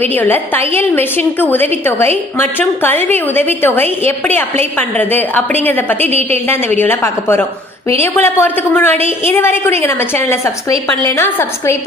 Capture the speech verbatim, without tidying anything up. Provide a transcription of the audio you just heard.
வீடியோல தையல் மெஷினுக்கு உதவித்தொகை மற்றும் கல்வி உதவித்தொகை எப்படி அப்ளை பண்றது அப்படிங்கறத பத்தி டீடைல் தான் இந்த வீடியோல பார்க்க போறோம். வீடியோக்குள்ள போறதுக்கு முன்னாடி இது வரைக்கும் நீங்க நம்ம சேனலை சப்ஸ்கிரைப் பண்ணலைன்னா சப்ஸ்கிரைப்.